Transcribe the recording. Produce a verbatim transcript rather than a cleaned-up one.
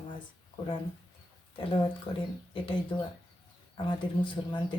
নামাজ, কোরআন তেলাওয়াত করেন, এটাই দোয়া আমাদের মুসলমানদের।